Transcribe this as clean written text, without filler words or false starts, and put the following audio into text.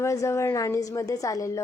जवळजवळ नाणीजमध्येच आलेलो.